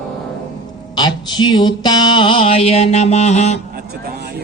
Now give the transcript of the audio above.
అచ్యుతాయ నమః.